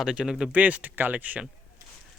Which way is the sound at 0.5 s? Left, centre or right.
Right.